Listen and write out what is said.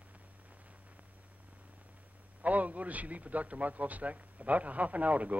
How long ago did she leave for Dr. Markov's stack? About a half an hour ago,